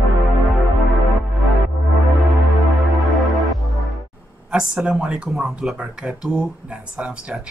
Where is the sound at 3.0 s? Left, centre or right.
Centre.